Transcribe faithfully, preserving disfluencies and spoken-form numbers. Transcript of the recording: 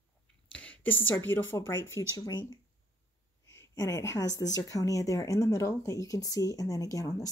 This is our beautiful Bright Future ring. And it has the zirconia there in the middle that you can see, and then again on the